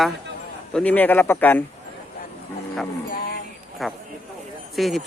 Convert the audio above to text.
ตัวนี้แม่ก็รับประกัน ครับ ครับ 40